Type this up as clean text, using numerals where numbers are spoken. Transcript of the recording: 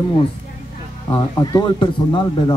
A todo el personal, ¿verdad?